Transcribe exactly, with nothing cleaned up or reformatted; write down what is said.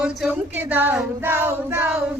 চমকে দাও দাও দাও।